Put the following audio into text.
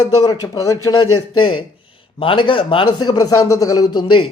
వృక్ష ప్రదక్షిణ చేస్తే మానసిక ప్రశాంతత కలుగుతుంది.